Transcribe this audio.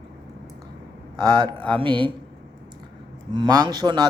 আর আমি মাংস না।